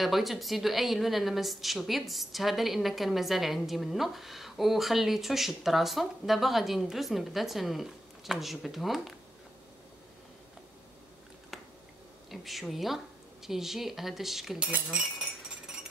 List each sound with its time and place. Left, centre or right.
0.0 s a woman's voice: centre
12.3 s a woman's voice: centre